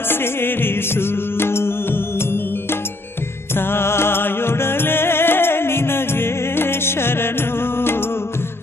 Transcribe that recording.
ಸೇರಿಸು. ತಾಯೊಡಲೆ ನಿನಗೆ ಶರಣು.